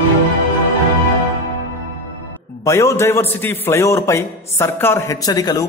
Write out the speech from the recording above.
Biodiversity flyover పై సర్కార్ హెచ్చరికలు.